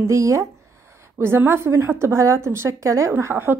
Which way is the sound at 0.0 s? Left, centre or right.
Right.